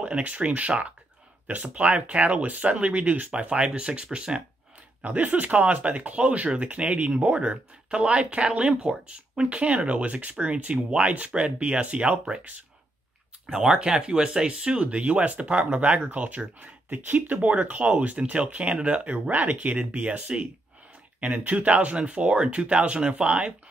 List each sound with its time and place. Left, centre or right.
0.0 s speech: right
5.0 s speech: right
13.5 s speech: centre